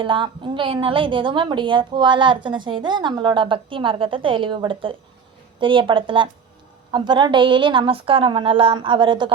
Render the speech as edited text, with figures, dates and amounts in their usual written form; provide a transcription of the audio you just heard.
இங்கே என்னால் இது எதுவுமே முடியாது. பூவால் அர்ச்சனை செய்து நம்மளோட பக்தி மார்க்கத்தை தெரியப்படுத்தலாம். அப்புறம் டெய்லி நமஸ்காரம் பண்ணலாம். அவரது.